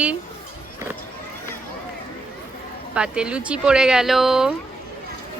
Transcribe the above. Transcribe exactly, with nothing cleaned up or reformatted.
পাতে লুচি পড়ে গেল।